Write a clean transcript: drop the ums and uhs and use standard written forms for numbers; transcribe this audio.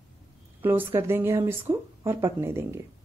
Close कर देंगे हम इसको और पकने देंगे।